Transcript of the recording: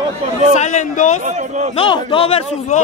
Salen dos. No, 2 versus 2.